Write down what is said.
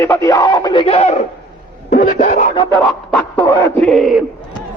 আওয়ামী লীগের বুলেটের আঘাতে রক্তাক্ত হয়েছি।